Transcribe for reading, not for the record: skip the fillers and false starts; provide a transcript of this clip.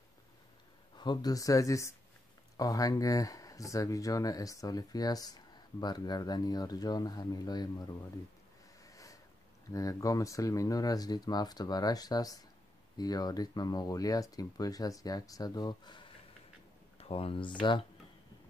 خب دوست عزیز، آهنگ زبی جان استالفی است، برگردن یارجان همیلای مروارید. گام سل مینور است، ریتم 7 بر 8 است یا ریتم مغولی است، تیمپویش است 115.